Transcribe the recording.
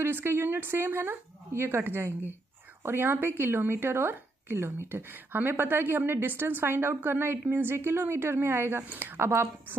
इसके unit same है ना, ये कट जाएंगे और यहाँ पे किलोमीटर और किलोमीटर। हमें पता है कि हमने distance find out करना, it means ये किलोमीटर में आएगा। अब आप